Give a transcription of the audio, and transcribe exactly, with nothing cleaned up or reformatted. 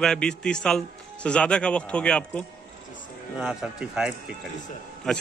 रहा है, बीस तीस साल से ज़्यादा का वक्त हो गया आपको। हाँ, थर्टी फाइव के करीब। अच्छा।